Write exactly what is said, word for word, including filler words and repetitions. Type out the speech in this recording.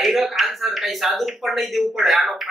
Direct answer, કઈ સાદુરૂપ પણ નહીં દેવું પડે. આનો.